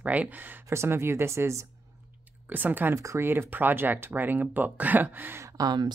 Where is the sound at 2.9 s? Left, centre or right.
Right.